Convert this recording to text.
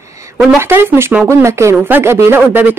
والمحترف مش موجود مكانه. وفجأة بيلاقوا الباب.